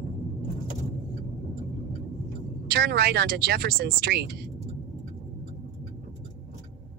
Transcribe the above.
Turn right onto Jefferson Street.